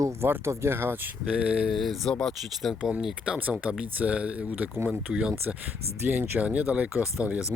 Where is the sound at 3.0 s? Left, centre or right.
Centre.